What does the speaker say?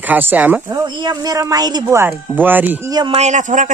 खास चाहिँ आमा? हो, यो मेरो माइली बुहारी। बुहारी। यो माइला छोराको।